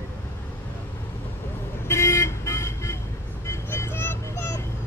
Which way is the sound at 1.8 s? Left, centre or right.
Left.